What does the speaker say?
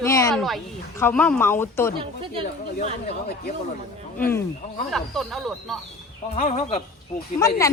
แม่น เขามาเหมาต้น เขาก็เก็บเอาเลย อืม ของเฮา เลือกต้นเอาโหลดเนาะ ของเฮาเฮากับปลูกที่ มันนั่น